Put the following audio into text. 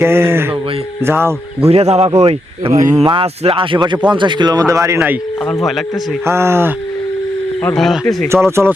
যাও, ঘুরে যাবা কই? মাছ আশেপাশে 50 কিলোর মধ্যে বাড়ি নাই। আমার ভয় লাগতেছে। হ্যাঁ। আমার ভয় লাগতেছে। চলো চলো।